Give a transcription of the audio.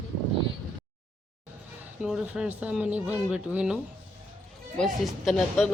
ನೋಡಿ ಫ್ರೆಂಡ್ಸ, ಮನೆಗೆ ಬಂದ್ಬಿಟ್ವಿ ನಾವು. ಬಸ್ ಇಸ್ತನ.